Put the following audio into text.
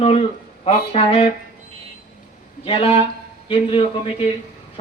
হক সাহেব, জেলা কেন্দ্রীয় কমিটির।